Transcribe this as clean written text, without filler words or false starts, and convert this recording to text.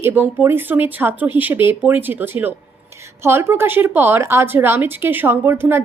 এবং পরিশ্রমী ছাত্র হিসেবে পরিচিত ছিল। ফল প্রকাশের পর আজ রামিজকে সংবর্ধনা।